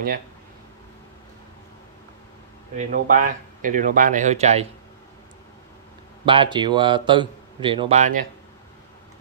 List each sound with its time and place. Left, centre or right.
2.9 s speech: right
6.2 s speech: centre